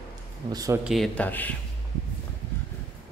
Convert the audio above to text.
Высокий этаж.